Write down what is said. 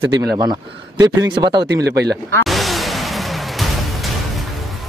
तिमीलाई भन, त्यो फिलिङ्स बताऊ तिमीले पहिला।